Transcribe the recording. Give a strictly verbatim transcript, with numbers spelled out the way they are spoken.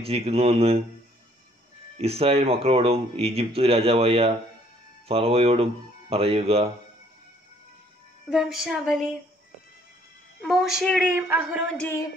ിരിക്കുന്നുവെന്ന് Israel മക്കളോടും Egypt രാജാവായ ഫറവോയോടും പറയുക. വംശാവലി. മോശയുടെയും അഹരോന്റെയും.